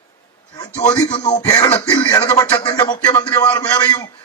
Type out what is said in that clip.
ഞാൻ ചോദിക്കുന്നു, കേരളത്തിൽ ഇടതുപക്ഷത്തിന്റെ മുഖ്യമന്ത്രിമാർ വേറെയും.